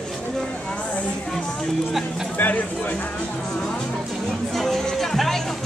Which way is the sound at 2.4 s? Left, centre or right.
Left.